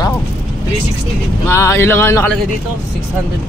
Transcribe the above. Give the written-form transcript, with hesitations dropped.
360 dito. Ilang nga nakalagay dito? 600.